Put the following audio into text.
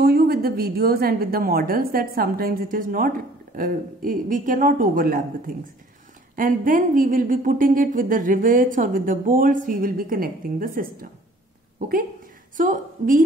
You with the videos and with the models that sometimes it is not, we cannot overlap the things. And then we will be putting it with the rivets or with the bolts, we will be connecting the system. Okay, so we